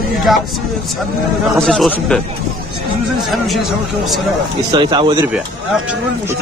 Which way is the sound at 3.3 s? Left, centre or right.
Centre.